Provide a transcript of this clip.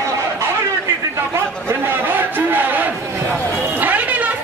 Our unity Zindabad. Zindabad, Zindabad.